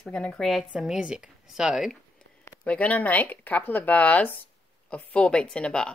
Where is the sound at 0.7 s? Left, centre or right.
Centre.